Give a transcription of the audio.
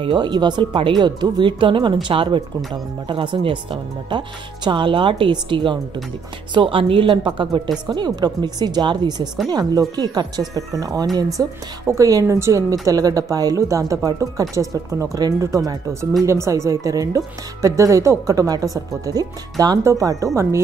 ఇవి అసలు పడేయొద్దు, వీటితోనే మనం చారు పెట్టుకుంటాం అనమాట, రసం చేస్తాం అనమాట. చాలా టేస్టీగా ఉంటుంది. సో ఆ నీళ్ళని పక్కకు పెట్టేసుకొని ఇప్పుడు ఒక మిక్సీ జార్ తీసేసుకొని అందులోకి కట్ చేసి పెట్టుకున్న ఆనియన్స్, ఒక 7 నుంచి 8 తెల్లగడ్డపాయలు, దాంతోపాటు కట్ చేసి పెట్టుకున్న ఒక 2 tomatoes, medium size అయితే 2, పెద్దదైతే ఒక్క టొమాటో సరిపోతుంది. దాంతోపాటు మనం